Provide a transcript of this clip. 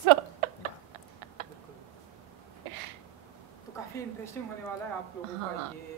तो काफ़ी इंटरेस्टिंग होने वाला है आप लोगों का ये।